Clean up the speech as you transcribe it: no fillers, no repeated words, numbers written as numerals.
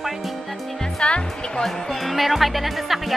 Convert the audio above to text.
Parking lot nila sa likod. Kung meron kayo dalang sasakyan,